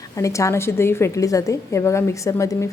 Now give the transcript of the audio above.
आणि छान अशी दही फेटली जाते. हे बघा, मिक्सरमध्ये मी.